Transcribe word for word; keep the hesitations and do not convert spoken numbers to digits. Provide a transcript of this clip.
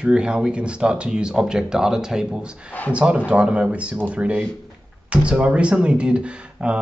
Through how we can start to use object data tables inside of Dynamo with Civil three D. So I recently did uh,